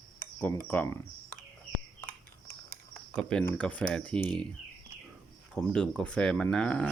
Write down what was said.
กลมกล่อม ก็เป็นกาแฟที่ ผมดื่มกาแฟมานา